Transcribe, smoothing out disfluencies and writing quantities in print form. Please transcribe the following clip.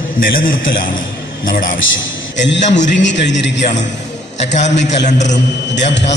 നിലനിർത്തലാണ് നമ്മുടെ ആവശ്യം. എല്ലാം ഒരുങ്ങിക്കഴിഞ്ഞിരിക്കുകയാണ്. അക്കാദമിക് കലണ്ടറും വിദ്യാഭ്യാസ.